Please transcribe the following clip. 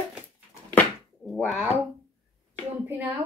Wow. Jumping out.